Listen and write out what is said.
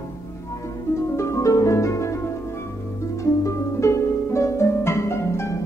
(no speech)